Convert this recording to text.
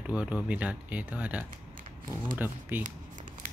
Dua dominan, yaitu ada ungu dan pink.